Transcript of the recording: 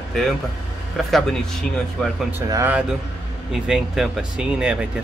Tampa, pra ficar bonitinho aqui o ar-condicionado. E vem tampa assim, né? Vai ter